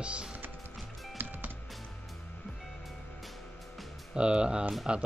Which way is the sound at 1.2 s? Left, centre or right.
Right.